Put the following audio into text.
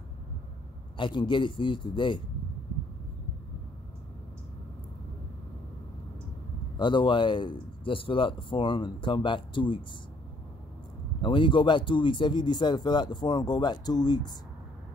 I can get it for you today. Otherwise, just fill out the form and come back 2 weeks. And when you go back 2 weeks, if you decide to fill out the form, go back 2 weeks.